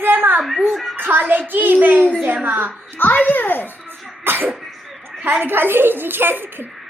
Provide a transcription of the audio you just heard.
Benzema, bu kaleci Benzema. Hayır. Kendi kaleci kendi.